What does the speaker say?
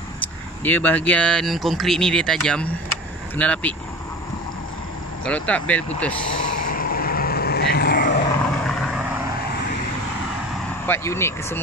Dia bahagian konkrit ni dia tajam, kena lapik. Kalau tak, bel putus. 4 unit kesemua.